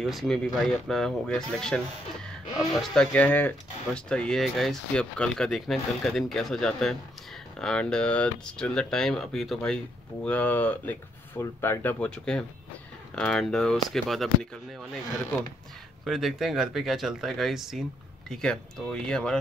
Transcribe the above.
उसी में भी भाई अपना हो गया सिलेक्शन। अब बचता क्या है, बचता ये है गाइस कि अब कल का देखना है, कल का दिन कैसा जाता है। And still the time अभी तो भाई पूरा like full packed up हो चुके हैं। एंड उसके बाद अब निकलने वाले हैं घर को, फिर देखते हैं घर पे क्या चलता है गाइस सीन, ठीक है। तो ये हमारा।